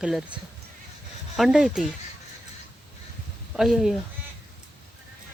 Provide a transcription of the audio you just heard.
कलरचं अंड येते. अय अय.